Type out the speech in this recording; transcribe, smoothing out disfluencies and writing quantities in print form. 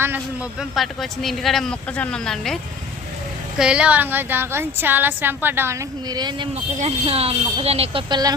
అసలు మొబ్బెం పట్టుకొచ్చింది. ఇంటికాడే మొక్కజొన్న ఉందండి. వెళ్ళే వాళ్ళం కదా, దానికోసం చాలా శ్రమ పడ్డామండి. మీరేంది మొక్కజొన్న ఎక్కువ పిల్లలు.